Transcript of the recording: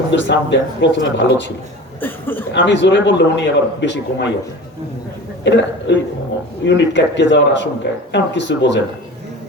Sound দেন, প্রথমে ভালো ছিল, আমি জোরে বললে উনি আবার বেশি কমাইয়া দেন। এটা ওই ইউনিট কাটতে যাওয়ার আশঙ্কায় এমন কিছু বোঝে না।